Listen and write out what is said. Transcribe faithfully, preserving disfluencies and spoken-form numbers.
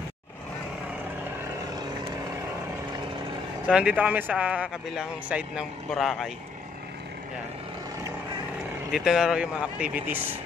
So nandito kami sa kabilang side ng Boracay. Yan. Dito na raw yung mga activities.